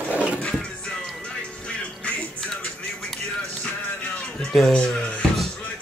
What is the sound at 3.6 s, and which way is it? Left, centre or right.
Music, centre.